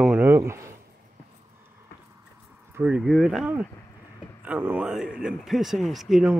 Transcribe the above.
Going up pretty good. I don't know why them piss ants get on.